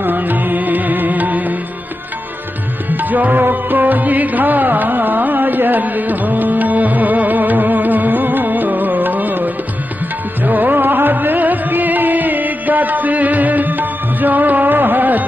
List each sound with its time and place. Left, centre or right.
0.0 s music: right
2.9 s music: right